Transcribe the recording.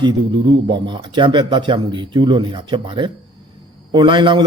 ပြည်သူလူထုအပေါ်မှာအကြမ်းဖက်သတ်ဖြတ်မှုတွေကျူးလွန်နေတာဖြစ်ပါတယ်။ Online လောင်းက